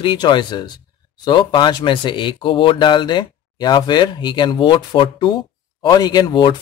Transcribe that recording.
3 choices. So 5 में से एक को वोट डाल दे, या फिर he can vote for 2 और he can vote.